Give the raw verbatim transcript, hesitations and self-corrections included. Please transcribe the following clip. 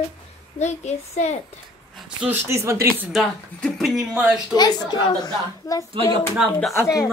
Look at that. Слушай, ты смотри сюда. Ты понимаешь, что это Let's go. Правда, да. Твоя Let's go. Правда, Get set.